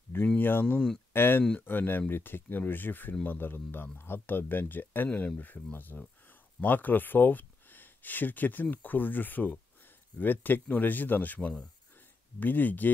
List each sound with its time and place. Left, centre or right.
0.4 s speech: left
0.7 s speech: centre
1.1 s speech: left